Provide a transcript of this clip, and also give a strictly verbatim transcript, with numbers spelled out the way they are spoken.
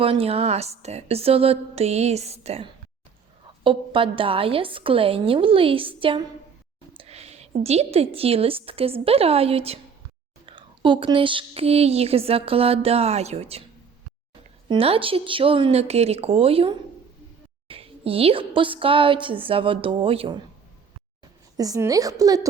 Червонясте, золотисте. Обпадає з кленів листя. Діти ті листки збирають, у книжки їх закладають, наче човники рікою, їх пускають за водою. З них плетуть.